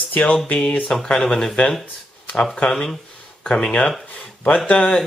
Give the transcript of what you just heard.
Still be some kind of an event upcoming, coming up. But